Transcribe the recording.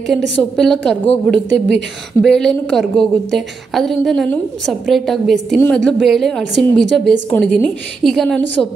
ಯಾಕೆಂದರೆ ಸೊಪ್ಪೆಲ್ಲ ಕರ್ಗೋಗ್ಬಿಡುತ್ತೆ, ಬೇಳೆನೂ ಕರ್ಗೋಗುತ್ತೆ. ಅದರಿಂದ ನಾನು ಸಪ್ರೇಟಾಗಿ ಬೇಯಿಸ್ತೀನಿ. ಮೊದಲು ಬೇಳೆ ಹಲಸಿನ ಬೀಜ ಬೇಯಿಸ್ಕೊಂಡಿದ್ದೀನಿ. ಈಗ ನಾನು ಸೊಪ್ಪು.